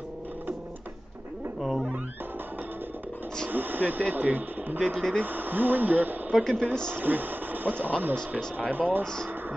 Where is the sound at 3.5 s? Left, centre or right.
Right.